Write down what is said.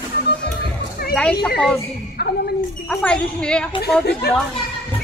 Dahil sa COVID. Ako naman hindi. Ah, 5 years hindi. Ako COVID lang.